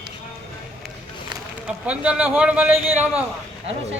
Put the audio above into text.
આ 15 ને 16માં લઈ ગઈ રામામાં.